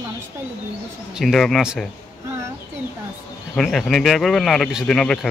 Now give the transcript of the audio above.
মানুষ পাইলে বিয়ে বসে যাবে। চিন্তা ভাবনা আছে? হ্যাঁ, চিন্তা আছে। এখনই বিয়ে করবেন না আরো কিছুদিন অপেক্ষা?